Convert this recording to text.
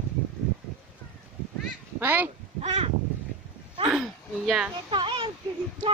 Hei. Iya.